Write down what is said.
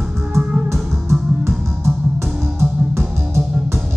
(no speech)